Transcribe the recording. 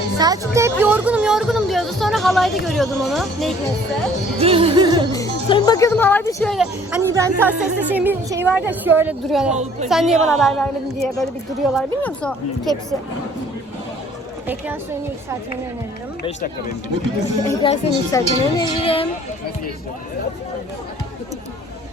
Selçuk da hep yorgunum yorgunum diyordu. Sonra halayda görüyordum onu. Ne hikmetse. Sonra bakıyordum halayda şöyle. Hani İbrahim Tatlıses'te şey var ya şöyle duruyor. Hani, sen niye bana haber vermedin diye böyle bir duruyorlar. Bilmiyor musun o kepsi? Ekran süreni yükseltmeni öneririm. 5 dakika benim. Ekran süreni yükseltmeni öneririm.